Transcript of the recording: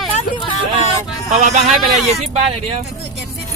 เพราะว่าบางให้ไปเลย20 บาทเดียว คือ70